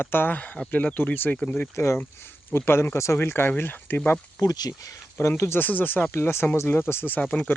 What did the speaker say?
आता आपल्याला तुरीचं एकंदरीत उत्पादन कसं होईल, काय होईल ते बाब पुढची, परंतु जसं जसं आपल्याला समजलं तसं तसं आपण करत.